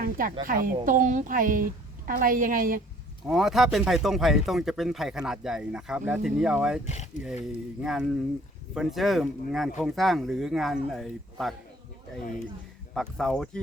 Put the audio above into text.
จากไผ่ตรงไผ่อะไรยังไง อ๋อ ถ้าเป็นไผ่ตรงไผ่ตรงจะเป็นไผ่ขนาดใหญ่นะครับ แล้วทีนี้เอาไว้ งานเฟอร์นิเจอร์ งานโครงสร้างหรืองานไอ้ปักเสาที่